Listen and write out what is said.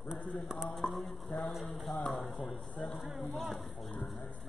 Richard and Ami, Callie and Kyle, court 7B for your next.